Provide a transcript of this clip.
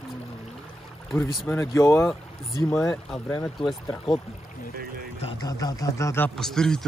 Първи сме на гьола, зима е, а времето е страхотно. Да, пастървите.